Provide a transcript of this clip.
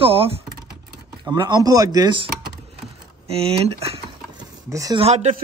Off. I'm gonna unplug this, and this is how difficult.